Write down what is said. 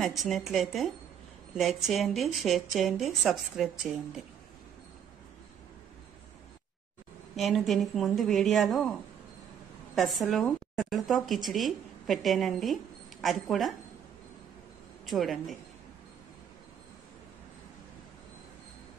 నచ్చినట్లయితే లైక్ చేయండి, షేర్ చేయండి, సబ్స్క్రైబ్ చేయండి. నేను దీనికి ముందు వీడియోలో పెసలతో కిచిడి పెట్టానండి, అది కూడా చూడండి.